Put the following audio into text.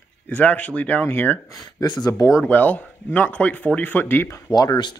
is actually down here. This is a bored well, not quite 40 foot deep. Water's